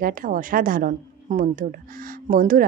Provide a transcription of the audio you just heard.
জায়গাটা অসাধারণ বন্ধুরা।